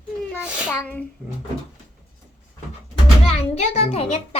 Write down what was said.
맞아. 물을 안 줘도 되겠다.